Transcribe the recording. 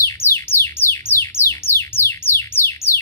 (no speech)